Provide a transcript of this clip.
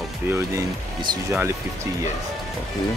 Building is usually 50 years. Okay.